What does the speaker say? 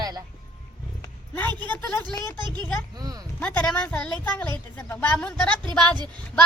नाही की ग, तुलाच लय येतंय की ग. म्हाताऱ्या माणसाला लय चांगलं येतंय स्वयंपाक. बा म्हणतो रात्री बाजी.